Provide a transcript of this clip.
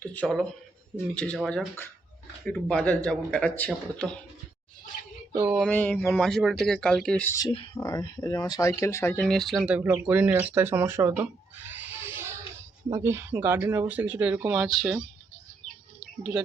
তো চলো নিচে যাওয়া যাক, একটু বাজার যাবো, বেড়াচ্ছি আপাতত। তো আমি আমার মাসির বাড়ি থেকে কালকে এসেছি, আর এই যে আমার সাইকেল নিয়ে এসেছিলাম, তাই ভ্লগ করিনি, রাস্তায় সমস্যা হতো। বাকি গার্ডেনের অবস্থা কিছুটা এরকম আছে, দু চার।